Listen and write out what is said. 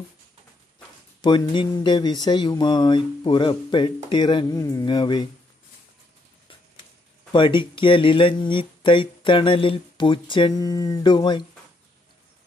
പൊന്നിന്റെ വിസയുമായി പുറപ്പെട്ടിറങ്ങവേ. പടിക്കലിലഞ്ഞിത്തൈത്തണലിൽ പൂച്ചെണ്ടുമായി.